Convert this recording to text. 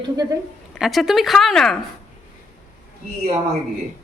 আচ্ছা তুমি খাও না। কি আমাকে দিবে?